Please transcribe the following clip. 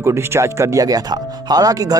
को डिस्चार्ज कर दिया गया था। हालांकि घर